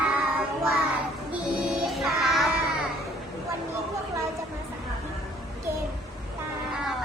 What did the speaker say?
วัสดีค่ะ วันนี้พวกเราจะมาสาธิตเกมตา